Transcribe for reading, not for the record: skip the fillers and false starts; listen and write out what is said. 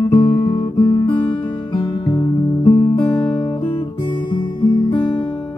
(no speech)